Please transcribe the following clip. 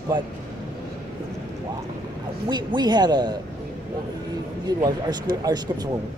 But we had a, you know, our scripts were